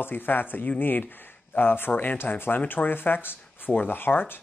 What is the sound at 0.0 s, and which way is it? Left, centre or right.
Speech, left.